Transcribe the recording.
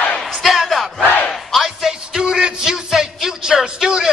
Stand up. I say students, you say future. Students.